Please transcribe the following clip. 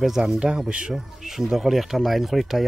জানরা অবশ্য সুন্দর করি একটা লাইন করি টাই।